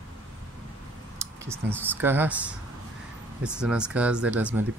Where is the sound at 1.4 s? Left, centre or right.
Centre.